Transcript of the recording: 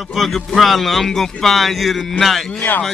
Fucking problem, I'm gonna find you tonight. My